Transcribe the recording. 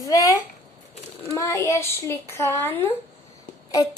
ומה יש לי כאן? את